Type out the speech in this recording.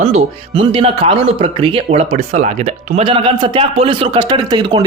ಬಂದು ಮುಂದಿನ ಕಾನೂನು ಪ್ರಕ್ರಿಯೆಗೆ ಒಳಪಡಿಸಲಾಗಿದೆ. ತುಂಬಾ ಜನ ಅನ್ಸತ್ತೆ, ಯಾಕೆ ಪೊಲೀಸರು ಕಸ್ಟಡಿಗೆ ತೆಗೆದುಕೊಂಡಿದ್ದಾರೆ?